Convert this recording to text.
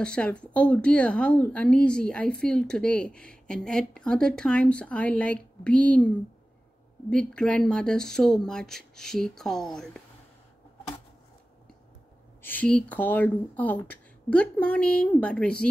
Herself, "Oh dear, how uneasy I feel today, and at other times I like being with grandmother so much," she called. She called out, "Good morning," but received